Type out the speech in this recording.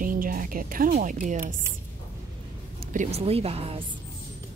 Jean jacket, kind of like this, but it was Levi's.